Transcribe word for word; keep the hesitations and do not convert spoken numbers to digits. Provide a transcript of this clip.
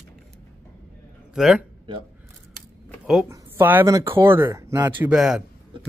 There? Yep. Oh, five and a quarter. Not too bad.